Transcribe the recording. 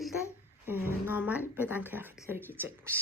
De normal beden kıyafetleri giyecekmiş.